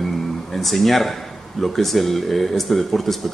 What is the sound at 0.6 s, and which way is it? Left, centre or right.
Speech, centre.